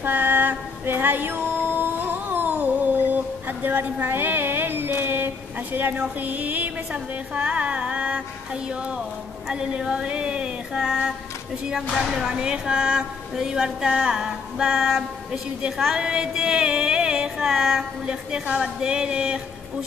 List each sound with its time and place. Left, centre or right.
0.0 s music: right
5.9 s a sound: right
8.6 s speech: centre